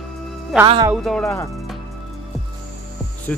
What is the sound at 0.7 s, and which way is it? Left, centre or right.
Speech, centre.